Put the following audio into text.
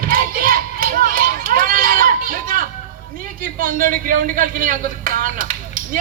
നീക്ക് ഈ പന്തോട് ഗ്രൗണ്ടിൽ കളിക്കണ ഞങ്ങൾക്ക് കാണണം. നീ.